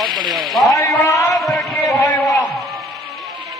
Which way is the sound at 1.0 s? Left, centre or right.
Left.